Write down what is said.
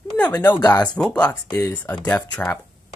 You never know, guys. Roblox is a death trap.